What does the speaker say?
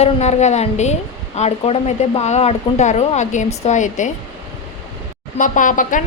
ఉన్నారు కదండి, ఆడుకోవడం అయితే బాగా ఆడుకుంటారు ఆ గేమ్స్తో అయితే. మా పాప కన్నా.